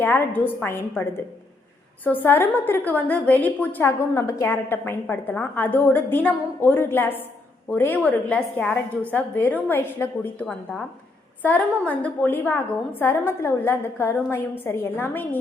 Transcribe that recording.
Carrot juice பயன்படுது. So சருமத்திற்கு வந்து வெளிப்பூச்சாகவும் நம்ம கேரட்டை பயன்படுத்தலாம். அதோடு தினமும் ஒரே ஒரு கிளாஸ் கேரட் ஜூஸை வெறும் வயிற்றில் குடித்து வந்தால் சருமம் வந்து பொலிவாகவும் சருமத்தில் உள்ள அந்த கருமையும் சரி எல்லாமே.